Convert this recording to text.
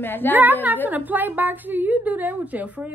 Girl, I'm not gonna play box you. You do that with your friends.